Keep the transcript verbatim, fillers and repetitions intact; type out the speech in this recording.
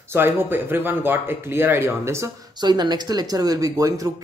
So I hope everyone got a clear idea on this. So in the next lecture, we will be going through.